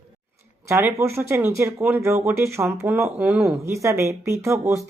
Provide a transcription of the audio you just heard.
চারের প্রশ্ন হচ্ছে, নিচের কোন যৌগটি সম্পূর্ণ অণু হিসাবে পৃথক।